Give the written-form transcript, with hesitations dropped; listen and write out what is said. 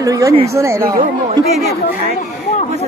Lu yo nyi so ne lo.